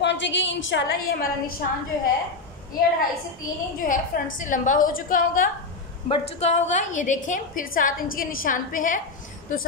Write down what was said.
पहुंचेगी इंशाल्लाह। ये हमारा निशान जो है ये 2.5 से 3 इंच जो है फ्रंट से लंबा हो चुका होगा, बढ़ चुका होगा। ये देखें, फिर 7 इंच के निशान पे है तो।